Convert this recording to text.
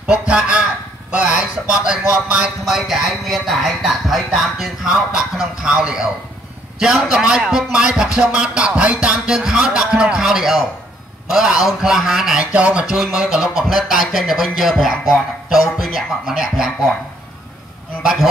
ពុកថាអាបើឯងស្បត់ឲ្យងាប់ម៉ែក្មេកតែឯងមានតែឯងដាក់ត្រីតាមជើងខោដាក់ក្នុងខោលីអូចឹងកុំឲ្យពុកម៉ែថាខ្ញុំបានដាក់ត្រីតាមជើងខោដាក់ក្នុងខោលីអូមើលអាអូនក្លាហានឯងចូលមកជួយមើលកលុកមួយផ្លែតតែចេញទៅវិញយើ5000ចូលពីរនាក់មកម្នាក់5000បាច់។